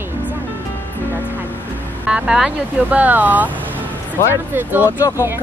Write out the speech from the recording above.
这样子的餐厅啊，百万 YouTuber 哦，是这样子做。我做功课。